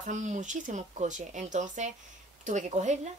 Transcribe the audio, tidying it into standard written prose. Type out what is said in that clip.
Pasan muchísimos coches. Entonces tuve que cogerla.